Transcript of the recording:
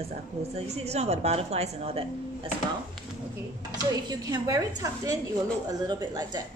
Are closer. You see this one got the butterflies and all that as well. Okay, so if you can wear it tucked in, it will look a little bit like that.